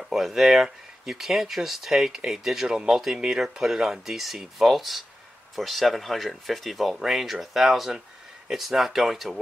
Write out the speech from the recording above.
Or there. You can't just take a digital multimeter, put it on DC volts for 750 volt range or 1000. It's not going to